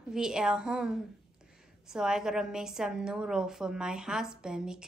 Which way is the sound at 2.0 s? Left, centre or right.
Centre.